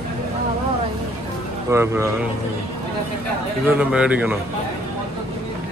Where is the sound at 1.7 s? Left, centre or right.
Centre.